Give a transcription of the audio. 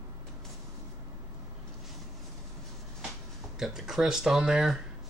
Got the crest on there.